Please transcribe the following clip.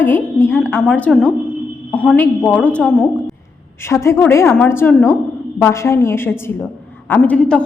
আগে নিহান আমার জন্য অনেক বড় চমক সাথে করে আমার জন্য বাসায় নিয়ে এসেছিল। আমি যদি তখন